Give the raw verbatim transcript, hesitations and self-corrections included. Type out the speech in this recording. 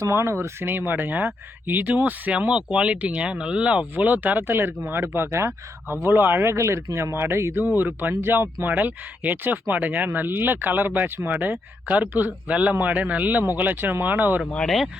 ஒரு சினை மாடுங்க. இதுவும் செம குவாலிட்டிங்க. நல்லா அவ்வளோ தரத்தில் இருக்குது மாடு பார்க்க, அவ்வளோ அழகில் இருக்குங்க மாடு. இதுவும் ஒரு பஞ்சாப் மாடல் ஹெச்எஃப் மாடுங்க. நல்ல கலர் பேட்ச் மாடு, கருப்பு வெள்ளை மாடு, நல்ல முகலட்சணமான ஒரு மாடு.